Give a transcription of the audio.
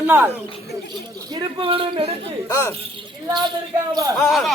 இருப்பவரும் எடுத்து இல்லாத இருக்காங்க.